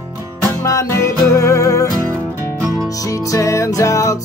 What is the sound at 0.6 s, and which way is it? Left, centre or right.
Music, left.